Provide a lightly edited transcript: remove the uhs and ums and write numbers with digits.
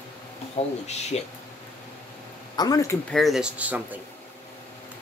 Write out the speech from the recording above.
Holy shit. I'm going to compare this to something.